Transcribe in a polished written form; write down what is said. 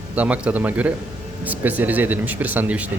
Damak tadıma göre spesiyalize edilmiş bir sandviç.